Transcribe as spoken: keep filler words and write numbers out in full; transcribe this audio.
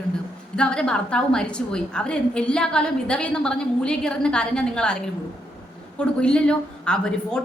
ഇത് അവരെ ഭർത്താവ് മരിച്ചുപോയി, അവരെ എല്ലാ കാലവും വിധവയെന്നും പറഞ്ഞ് മൂലയ്ക്ക് ഇറങ്ങുന്ന കരഞ്ഞാൽ നിങ്ങൾ ആരെങ്കിലും കൊടുക്കും? കൊടുക്കും? ഇല്ലല്ലോ. അവർ ഫോട്ടോ.